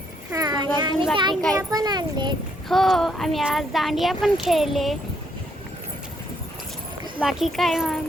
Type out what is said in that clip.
हा. मग अजून बाकी काय? पण आणले. हो, आम्ही आज दांडिया पण खेळले. बाकी काय मग?